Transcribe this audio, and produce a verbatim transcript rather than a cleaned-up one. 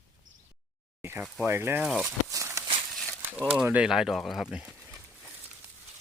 นี่ครับพออีกแล้ว โอ้ได้หลายดอกแล้วครับนี่